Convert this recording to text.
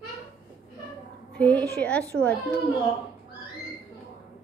في إشي أسود.